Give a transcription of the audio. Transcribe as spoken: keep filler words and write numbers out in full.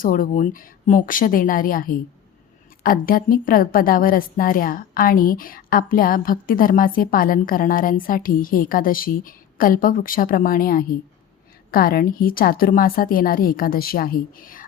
सोडवून मोक्ष देणारी आहे. आध्यात्मिक प्र पदावर असणाऱ्या आणि आपल्या भक्तिधर्माचे पालन करणाऱ्यांसाठी ही एकादशी कल्पवृक्षाप्रमाणे आहे, कारण ही चातुर्मासात येणारी एकादशी आहे.